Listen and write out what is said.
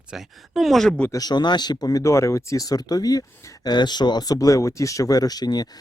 Цей. Ну, може бути, що наші помідори, оці сортові, що особливо ті, що вирощені.